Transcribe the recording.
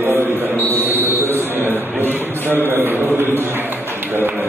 Witamy serdecznie. Stargard Witamy.